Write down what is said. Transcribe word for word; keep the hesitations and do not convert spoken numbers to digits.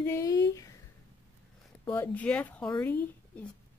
Today, but Jeff Hardy is